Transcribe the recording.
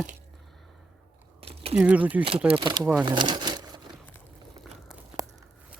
I wyrzucić tutaj opakowanie.